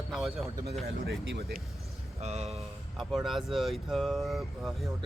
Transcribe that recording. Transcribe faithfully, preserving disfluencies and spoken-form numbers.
नावाच्या हॉटेलमध्ये राहिलो रेड्डीमध्ये. अ, आपण आज इथं अ, हे हॉटेल.